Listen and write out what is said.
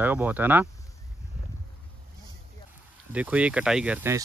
बहुत है ना। देखो ये कटाई करते हैं इस।